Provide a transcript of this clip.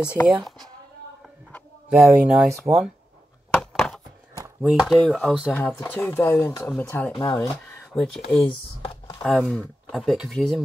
Here. Very nice one. We do also have the two variants of Metallic Marrowyn, which is a bit confusing.